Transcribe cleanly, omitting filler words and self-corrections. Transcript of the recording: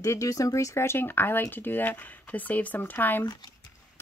Did do some pre-scratching. I like to do that to save some time.